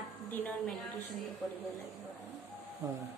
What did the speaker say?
দিনৰ মেডিটেশ্যনটো কৰিব লাগিব আৰু। হয়।